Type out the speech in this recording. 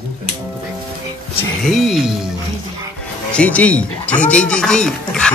J J J J J J J。